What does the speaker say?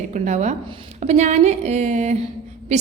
ഉണ്ടാവുക. അപ്പോൾ ഞാൻ.